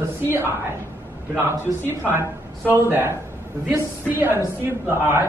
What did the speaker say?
The Ci belong to C prime, so that this C and Ci